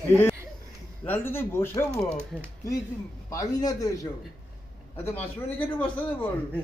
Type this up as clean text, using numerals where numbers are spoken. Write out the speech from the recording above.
লালটু, তুই বসে বল, তুই পাবি না তো এসব। এত মাসিমণিকে একটু বসাতে বল।